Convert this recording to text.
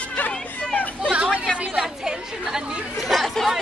You don't give me the attention that I need. That's why.